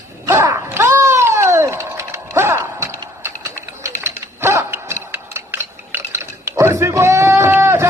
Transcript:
하! 하! 하! 얼씨구!